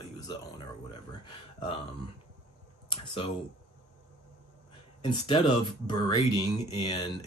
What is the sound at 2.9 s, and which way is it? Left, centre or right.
Speech, centre.